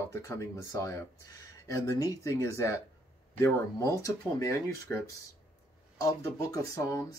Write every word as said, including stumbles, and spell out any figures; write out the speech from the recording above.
The coming Messiah. And the neat thing is that there were multiple manuscripts of the book of Psalms.